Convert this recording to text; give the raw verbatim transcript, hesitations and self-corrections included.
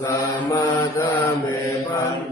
สมาทาเมปัน